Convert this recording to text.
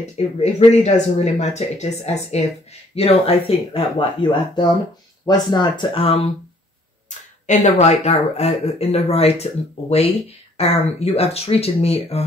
It really doesn't really matter. It is as if, you know, I think that what you have done was not in the right way. You have treated me.